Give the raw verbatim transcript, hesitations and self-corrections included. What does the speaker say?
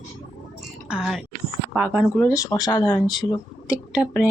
আর বাগানগুলো just অসাধারণ ছিল প্রত্যেকটা। মানে।